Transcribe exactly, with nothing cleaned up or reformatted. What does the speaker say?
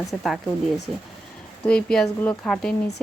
আছে তাকেও দিয়েছি। তো এই পেঁয়াজগুলো খাটের নিচে।